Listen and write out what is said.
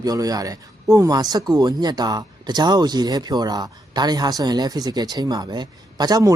ပြောလို့ရတယ်။ဥပမာစက္ကူကိုညှပ်တာ၊သကြားကိုရေထဲဖျော်တာဒါတွေဟာဆိုရင်လည်း physical change ပါပဲ။ဘာကြောင့်မို့